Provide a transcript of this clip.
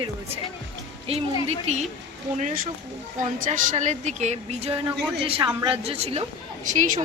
রয়েছে। এই মন্দিরটি 1550 সালের দিকে বিজয়নগর যে সাম্রাজ্য ছিল সেই।